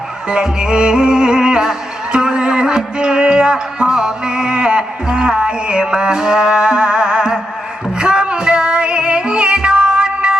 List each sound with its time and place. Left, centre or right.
0.3 s music: centre